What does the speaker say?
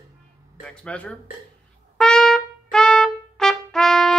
Next measure.